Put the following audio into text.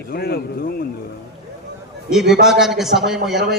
ఈ విభాగానికి సమయం 20.